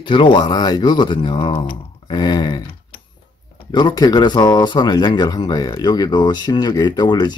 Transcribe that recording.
들어와라 이거거든요. 예. 요렇게 그래서 선을 연결한 거예요. 여기도 16AWG